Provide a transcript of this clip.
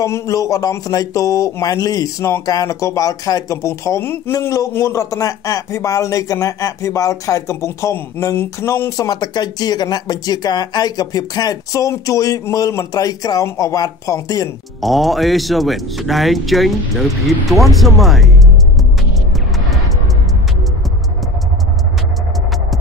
លោកឧត្តមសេនីយ៍តូម៉ែនលី ស្នងការនគរបាលខេត្តកំពង់ធំ និងលោកងួនរតនៈ អភិបាលនៃគណៈអភិបាលខេត្តកំពង់ធំ និងក្នុងសមត្ថកិច្ចជាគណៈបញ្ជាការឯកភាពខេត្ត សូមជួយមើលមន្ត្រីក្រោមឱវាទផងទៀន។ RA7 ស្ដែងចេញនៅភាពទាន់សម័យ។